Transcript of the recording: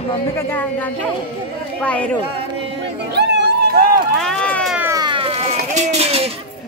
Mummy का जानता है पायरो।